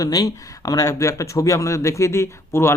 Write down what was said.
নেই। আমরা দু একটা ছবি আপনাদের দেখিয়ে দিই পুরো।